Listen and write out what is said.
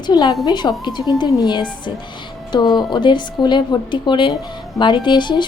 কিছু লাগবে সব কিছু কিন্তু নিয়ে এসছে। তো ওদের স্কুলে ভর্তি করে বাড়িতে এসে।